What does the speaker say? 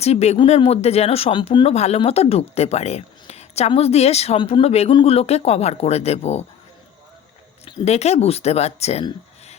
বেগুনের মধ্যে যেন সম্পূর্ণ ভালো মতো ঢুকতে পারে। চামচ দিয়ে সম্পূর্ণ বেগুনগুলোকে কভার করে দেব, দেখে বুঝতে পারছেন।